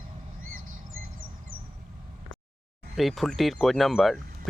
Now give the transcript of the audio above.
এই ফুলটির code number.